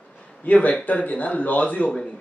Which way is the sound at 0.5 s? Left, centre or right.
Left.